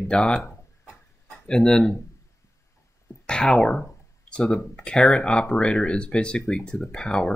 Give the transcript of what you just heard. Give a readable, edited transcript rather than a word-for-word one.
Dot, and then power. So the caret operator is basically to the power.